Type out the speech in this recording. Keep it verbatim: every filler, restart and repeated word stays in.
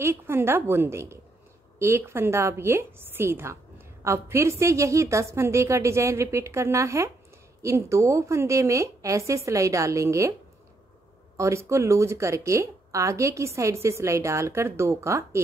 एक फंदा बुन देंगे, एक फंदा अब ये सीधा। अब फिर से यही दस फंदे का डिजाइन रिपीट करना है। इन दो फंदे में ऐसे सिलाई डालेंगे और इसको लूज करके आगे की साइड से सिलाई डालकर दो का एक।